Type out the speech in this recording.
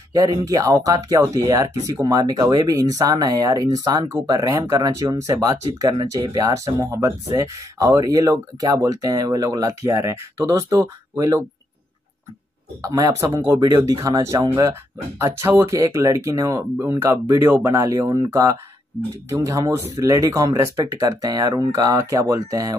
यार इनकी औकात क्या होती है यार किसी को मारने का, वे भी इंसान है यार, इंसान के ऊपर रहम करना चाहिए, उनसे बातचीत करना चाहिए प्यार से मोहब्बत से। और ये लोग क्या बोलते हैं, वो लोग लाठिया रहे हैं। तो दोस्तों वे लोग, मैं आप सबको वीडियो दिखाना चाहूँगा। अच्छा हुआ कि एक लड़की ने उनका वीडियो बना लिया उनका, क्योंकि हम उस लेडी को हम रेस्पेक्ट करते हैं यार, उनका क्या बोलते हैं।